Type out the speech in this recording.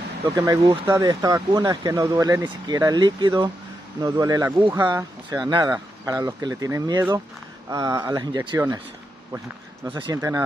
Lo que me gusta de esta vacuna es que no duele ni siquiera el líquido, no duele la aguja, o sea, nada. Para los que le tienen miedo a las inyecciones, pues no se siente nada.